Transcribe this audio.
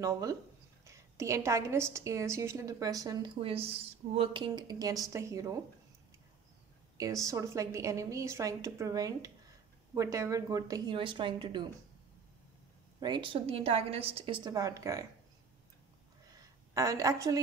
Novel. The antagonist is usually the person who is working against the hero, is sort of like the enemy, is trying to prevent whatever good the hero is trying to do, right? So the antagonist is the bad guy. And actually